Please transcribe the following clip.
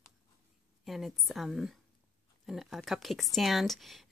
And it's a cupcake stand.